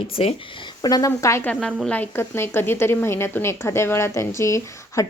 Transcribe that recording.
आहे. पण आता काय करणार, मुलं ऐकत नाही. कधीतरी महिन्यातून एखाद्या वेळा त्यांची हट्ट.